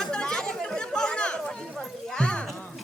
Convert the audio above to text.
போகணும்.